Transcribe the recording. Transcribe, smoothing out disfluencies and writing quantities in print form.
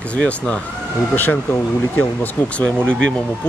Известно, Лукашенко улетел в Москву к своему любимому.